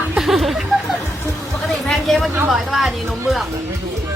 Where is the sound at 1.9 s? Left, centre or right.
Centre.